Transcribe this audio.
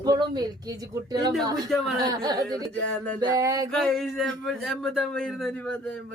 ഇപ്പോഴും LKG കുട്ടികളെ എന്നെ കുറ്റം 89 210.